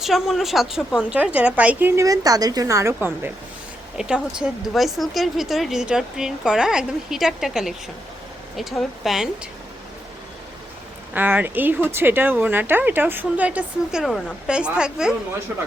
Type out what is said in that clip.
খুচরা মূল্য 750, যারা পাইকারি নেবেন তাদের জন্য আরও কমবে। এটা হচ্ছে দুবাই সিল্কের ভিতরে ডিজিটাল প্রিন্ট করা, একদম হিট একটা কালেকশন। এটা হবে প্যান্ট, আর এই হচ্ছে এটার ওড়নাটা, এটাও সুন্দর একটা সিল্কের ওড়না। প্রাইস থাকবে 900 টাকা।